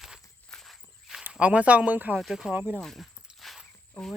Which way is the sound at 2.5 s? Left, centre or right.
Right.